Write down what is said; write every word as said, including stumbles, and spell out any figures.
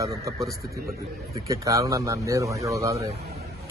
ಪರಿಸ್ಥಿತಿ ಬಂದಿದೆ. ಇದಕ್ಕೆ ಕಾರಣ ನಾನು ನೇರವಾಗಿ ಹೇಳೋದಾದ್ರೆ.